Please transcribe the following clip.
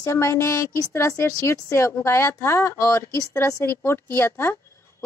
मैंने किस तरह से सीड से उगाया था और किस तरह से रिपोर्ट किया था।